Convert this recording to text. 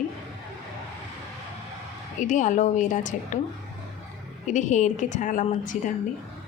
ఇది అలోవెరా చెట్టు. ఇది హెయిర్కి చాలా మంచిదండి.